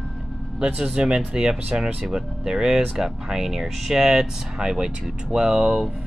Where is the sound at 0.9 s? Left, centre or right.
Right.